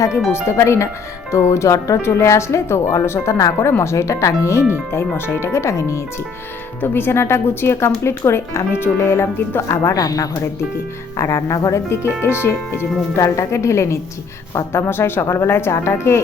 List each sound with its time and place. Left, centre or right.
0.3 s speech: left
6.8 s speech: left
12.2 s speech: left